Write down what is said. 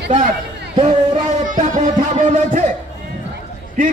তো ওরা একটা কথা বলেছে। কি?